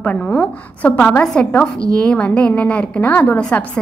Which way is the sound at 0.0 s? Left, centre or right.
Centre.